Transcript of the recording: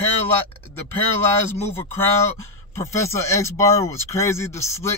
The paralyzed move a crowd. Professor X bar was crazy. The slick.